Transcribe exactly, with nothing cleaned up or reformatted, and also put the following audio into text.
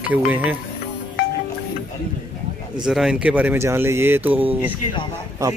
रखे हुए हैं, ज़रा इनके बारे में जान ले। ये तो आप।